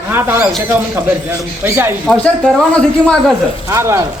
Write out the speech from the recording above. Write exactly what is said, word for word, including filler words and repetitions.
હા, તમારે અવસર તો મને ખબર છે, પૈસા આવી ગયા. અવસર કરવાનો છે કે માગે છે? સારું સારું.